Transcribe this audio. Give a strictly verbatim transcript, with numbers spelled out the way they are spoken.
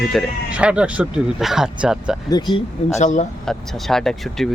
ভিতরে। ষাট একষট্টির ভিতরে। আচ্ছা আচ্ছা। দেখি ইনশাল্লাহ। আচ্ছা, ষাট একষট্টির।